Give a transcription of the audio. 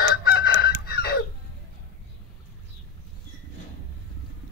(no speech)